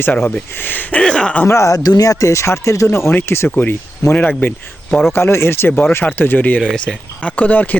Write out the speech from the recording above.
বিচার হবে। আমরা দুনিয়াতে স্বার্থের জন্য অনেক কিছু করি, মনে রাখবেন পরকালও এর চেয়ে বড় স্বার্থ জড়িয়ে রয়েছে। সাক্ষ্য দেওয়ার ক্ষেত্রে।